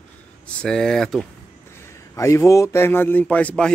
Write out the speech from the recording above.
Certo. Aí vou terminar de limpar esse barril.